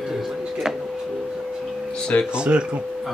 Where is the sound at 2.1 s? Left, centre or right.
Left.